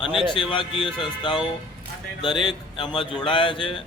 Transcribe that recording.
અનેક સેવાકીય સંસ્થાઓ દરેક આમાં જોડાયા છે.